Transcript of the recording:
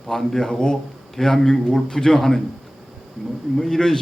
반대하고 대한민국을 부정하는 뭐 이런.